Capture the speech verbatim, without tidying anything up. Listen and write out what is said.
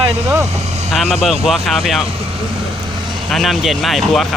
พามาเบิ่งพวกเขาพี่น้อง เอาน้ำเย็นมาให้พวกเขา